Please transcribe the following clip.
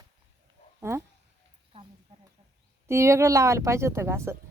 हां, ती वेगळं लावायला पाहिजे होतं का असं?